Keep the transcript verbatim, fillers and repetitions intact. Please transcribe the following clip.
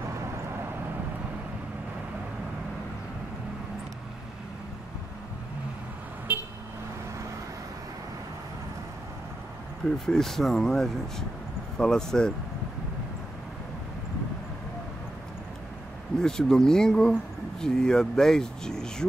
Perfeição, não é, gente? Fala sério. Neste domingo, dia dez de julho.